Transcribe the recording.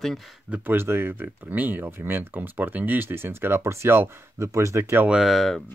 Depois para mim, obviamente, como sportinguista e sendo se calhar parcial, depois daquela